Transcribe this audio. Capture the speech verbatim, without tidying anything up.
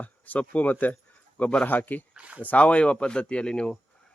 ಸೊಪ್ಪು ಮತ್ತು ಗೊಬ್ಬರ ಹಾಕಿ ಸಾವಯವ ಪದ್ಧತಿಯಲ್ಲಿ ನೀವು.